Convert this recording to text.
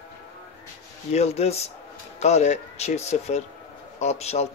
Yıldız kare 00 66.